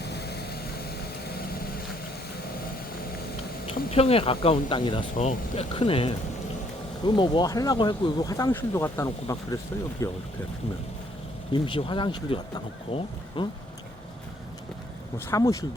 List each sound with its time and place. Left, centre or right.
0.0 s vehicle: left
3.7 s speech: left
11.5 s speech: left
15.3 s speech: centre